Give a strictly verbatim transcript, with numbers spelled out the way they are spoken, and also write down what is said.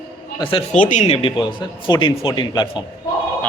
Sir, fourteen எப்படி போகுது sir? Fourteen fourteen platform.